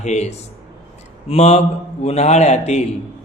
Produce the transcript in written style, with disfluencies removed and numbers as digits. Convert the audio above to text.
आहेस. मग उन्हाळ्यातील.